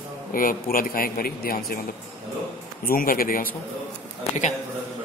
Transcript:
पूरा दिखाएं एक बारी ध्यान से, मतलब जूम करके दिखाएं उसको, ठीक है।